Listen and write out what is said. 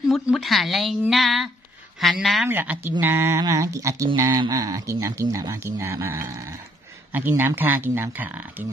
มุดมุดหาอะไรนะ หาน้ำเหรออากินน้ำอ่ะกินน้ำอ่ะกินน้ำกินน้ำอ่ะกินน้ำอ่ะ กินน้ำค่ะกินน้ำค่ะกิน